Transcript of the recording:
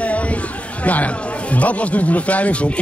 Nou ja, dat was dus de bevrijdingssong.